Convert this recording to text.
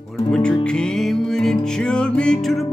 When winter came and it chilled me to the